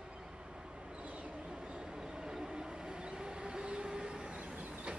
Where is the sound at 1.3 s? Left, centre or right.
Right.